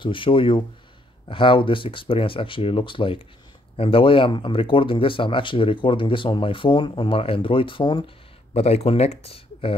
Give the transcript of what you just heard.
To show you how this experience actually looks like. And the way I'm recording this, I'm actually recording this on my phone, on my Android phone, but I connect